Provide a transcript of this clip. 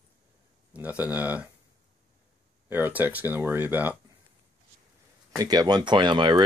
Nothing Aerotech's going to worry about. I think at one point on my